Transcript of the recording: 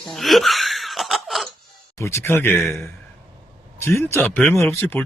솔직하게 진짜 별말 없이.